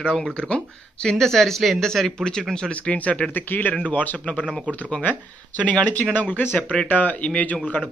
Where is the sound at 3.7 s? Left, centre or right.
Left.